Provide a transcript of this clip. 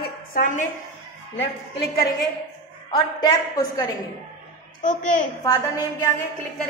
सामने left click करेंगे और टैब पुश करेंगे। Okay. Father name के आगे क्लिक करेंगे।